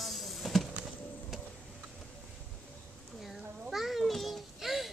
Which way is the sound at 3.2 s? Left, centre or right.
Centre.